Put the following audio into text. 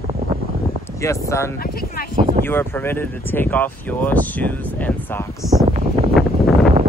Yes, son. I'm taking my shoes off. You are permitted to take off your shoes and socks.